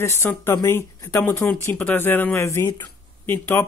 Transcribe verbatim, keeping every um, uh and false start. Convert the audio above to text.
Interessante também, você tá montando um time pra trazer ela no evento, bem top.